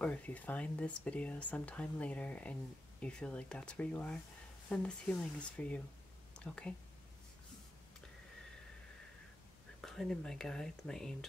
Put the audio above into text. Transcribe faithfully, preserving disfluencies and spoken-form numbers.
Or if you find this video sometime later and you feel like that's where you are, then this healing is for you, okay? I'm calling in my guides, my angels.